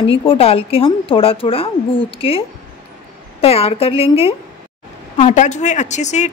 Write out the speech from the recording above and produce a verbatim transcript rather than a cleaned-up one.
पानी को डाल के हम थोड़ा थोड़ा गूँथ के तैयार कर लेंगे। आटा जो है अच्छे से।